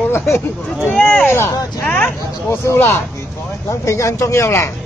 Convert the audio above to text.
姐姐啊，无输啦，人平安重要啦。